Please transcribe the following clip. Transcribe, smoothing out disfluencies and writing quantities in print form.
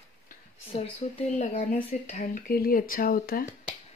सरसों तेल लगाने से ठंड के लिए अच्छा होता है।